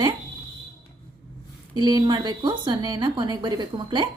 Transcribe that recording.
ಇಲ್ಲಿ ಏನು ಮಾಡಬೇಕು? ಸೊನ್ನೆಯನ್ನು ಕೊನೆಗೆ ಬರಿಬೇಕು ಮಕ್ಕಳೇ.